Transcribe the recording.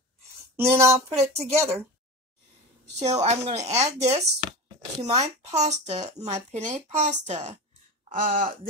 And then I'll put it together. So I'm going to add this to my pasta, my penne pasta.